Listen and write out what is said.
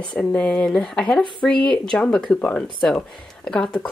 And then I had a free Jamba coupon, so I got the